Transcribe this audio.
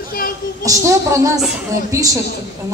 Что про нас пишет?